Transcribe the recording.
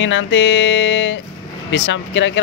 Ini nanti bisa kira-kira.